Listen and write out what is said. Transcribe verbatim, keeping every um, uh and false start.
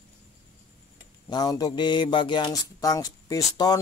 Nah, untuk di bagian stang piston.